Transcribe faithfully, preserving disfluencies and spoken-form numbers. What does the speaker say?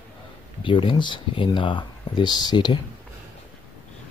Buildings in uh, this city.